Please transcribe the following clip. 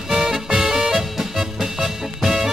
(no speech)